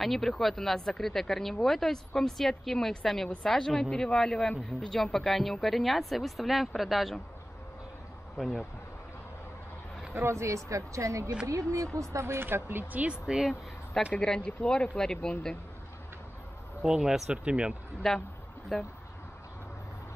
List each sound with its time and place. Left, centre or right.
0.0 s speech: centre
8.4 s speech: centre
10.1 s speech: right
12.4 s speech: right
12.9 s speech: right
14.1 s speech: centre
16.8 s speech: centre
18.0 s speech: centre